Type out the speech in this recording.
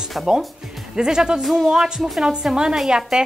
Tá bom? Desejo a todos um ótimo final de semana e até